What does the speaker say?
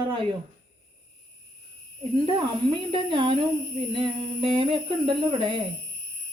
ആയോ? ഉണ്ട്, അമ്മയുണ്ട്, ഞാനും പിന്നെ മേമയൊക്കെ ഉണ്ടല്ലോ ഇവിടെ.